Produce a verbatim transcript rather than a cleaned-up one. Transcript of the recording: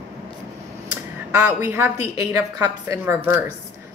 Uh, we have the Eight of Cups in reverse.